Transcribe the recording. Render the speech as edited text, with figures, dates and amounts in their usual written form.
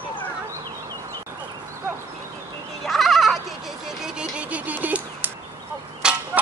Go, geh, geh, geh, geh, ja, geh, geh, geh, geh, geh, geh, geh, geh.